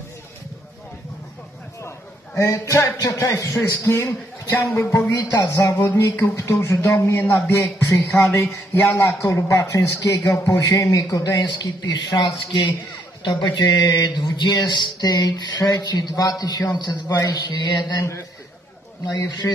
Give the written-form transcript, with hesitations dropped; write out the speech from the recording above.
Cześć, cześć wszystkim. Chciałbym powitać zawodników, którzy do mnie na bieg przyjechali. Jana Korbaczyńskiego po ziemi kodeńskiej, pieszczackiej. To będzie 23 2021. No i